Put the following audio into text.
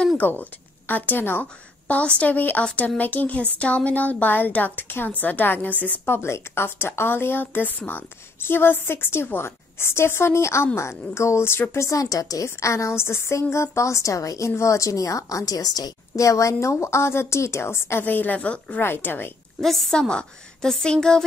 Gold, a tenor, passed away after making his terminal bile duct cancer diagnosis public after earlier this month. He was 61. Stephanie Ammann, Gold's representative, announced the singer passed away in Virginia on Tuesday. There were no other details available right away. This summer, the singer